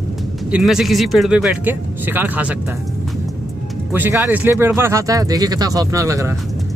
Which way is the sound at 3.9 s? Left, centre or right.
Centre.